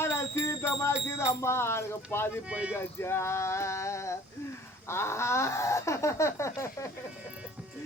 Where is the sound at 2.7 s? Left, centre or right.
Left.